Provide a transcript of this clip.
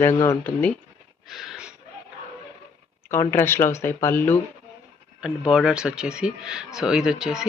విధంగా ఉంటుంది. కాంట్రాస్ట్లో వస్తాయి పళ్ళు అండ్ బార్డర్స్ వచ్చేసి. సో ఇది వచ్చేసి.